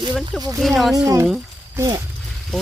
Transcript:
มันคือบ่มีหน่อสูง นี่